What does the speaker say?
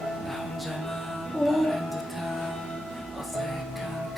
나 혼자만 바란 듯한 어색한.